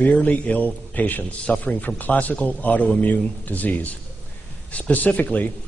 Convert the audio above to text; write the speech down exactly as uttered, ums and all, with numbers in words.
Severely ill patients suffering from classical autoimmune disease. Specifically,